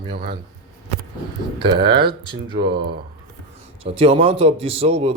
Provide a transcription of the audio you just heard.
유명한 that 진주어. 자, the amount of dissolved.